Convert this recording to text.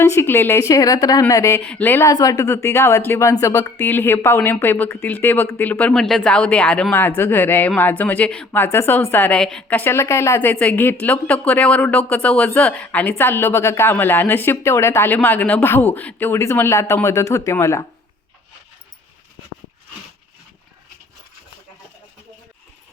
शिकलेले आहे, शहरात राहणारे, लय लाज वाटत होती, गावातली माणसं बघतील, हे पाहुणे पै बघतील, ते बघतील. पण म्हटलं जाऊ दे, अरे माझं घर आहे, माझं म्हणजे माझा संसार आहे, कशाला काय लाजायचं. घेतलं टकोऱ्यावर डोकंचं वजं आणि चाललो बघा कामाला. नशीब तेवढ्यात आले मागणं भाऊ, तेवढीच म्हणलं आता मदत होते मला.